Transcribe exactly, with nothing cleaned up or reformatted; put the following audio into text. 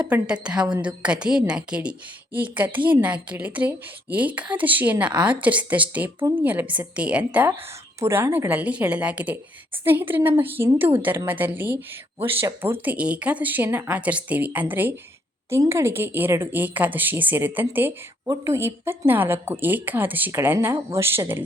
ಪಟ್ಟಂತಹ ಒಂದು ಕಥೆಯನ್ನು ಕೇಳಿ. ಈ ಕಥೆಯನ್ನು ಕೇಳಿದರೆ ಏಕಾದಶಿಯನ್ನು ಆಚರಿಸಿದಷ್ಟೇ ಪುಣ್ಯ ಲಭಿಸುತ್ತೆ ಅಂತ ಪುರಾಣಗಳಲ್ಲಿ ಹೇಳಲಾಗಿದೆ. ಸ್ನೇಹಿತರೆ, ನಮ್ಮ ಹಿಂದೂ ಧರ್ಮದಲ್ಲಿ ವರ್ಷ ಪೂರ್ತಿ ಏಕಾದಶಿಯನ್ನು ಆಚರಿಸ್ತೀವಿ. ಅಂದರೆ ತಿಂಗಳಿಗೆ ಎರಡು ಏಕಾದಶಿ ಸೇರಿದಂತೆ ಒಟ್ಟು ಇಪ್ಪತ್ನಾಲ್ಕು ಏಕಾದಶಿಗಳನ್ನು ವರ್ಷದಲ್ಲಿ.